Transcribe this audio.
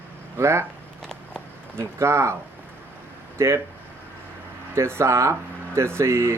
และ 19 7 73 74